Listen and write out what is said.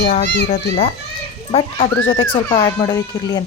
ಆಗಿರೋದಿಲ್ಲ. ಬಟ್ ಅದ್ರ ಜೊತೆಗೆ ಸ್ವಲ್ಪ ಆ್ಯಡ್ ಮಾಡೋದಕ್ಕಿರಲಿ ಅಂತ.